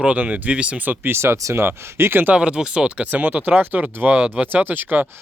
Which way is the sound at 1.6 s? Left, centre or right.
Right.